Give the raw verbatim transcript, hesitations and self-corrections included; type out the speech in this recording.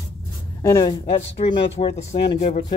Anyway, that's three minutes worth of sanding, give or take.